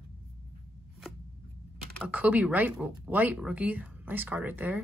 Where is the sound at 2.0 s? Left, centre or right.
Centre.